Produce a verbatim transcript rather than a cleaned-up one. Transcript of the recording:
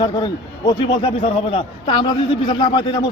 করেন, ওসি বলছে বিচার হবে না। তা আমরা যদি বিচার না পাই তাহলে।